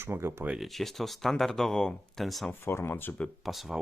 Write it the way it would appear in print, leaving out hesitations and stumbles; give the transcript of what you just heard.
Mogę powiedzieć, jest to standardowo ten sam format, żeby pasowało.